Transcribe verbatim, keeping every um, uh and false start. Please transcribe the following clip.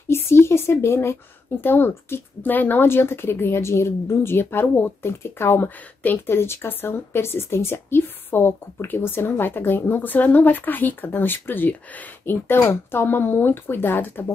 E se receber, né? Então, que, né, não adianta querer ganhar dinheiro de um dia para o outro, tem que ter calma, tem que ter dedicação, persistência e foco, porque você não vai tá ganhando, não, você não vai ficar rica da noite pro dia. Então, toma muito cuidado, tá bom?